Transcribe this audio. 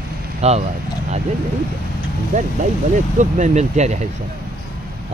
हाँ बात आज यही अंदर भाई बड़े सुख में मिलते रहे सब।